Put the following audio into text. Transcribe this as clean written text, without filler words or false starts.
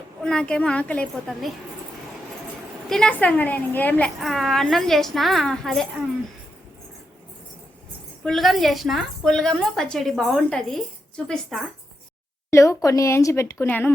నాకేమో ఆకలి అయిపోతుంది, తినేస్తాను నేను ఇంకేంలే. అన్నం చేసిన, అదే పులగం చేసిన. పులగము పచ్చడి బాగుంటుంది, చూపిస్తా. కొన్ని వేయించి పెట్టుకున్నాను.